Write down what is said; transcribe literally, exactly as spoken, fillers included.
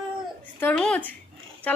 তরমুজ।